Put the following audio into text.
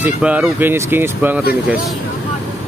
Masih baru, kinyis-kinyis banget ini guys.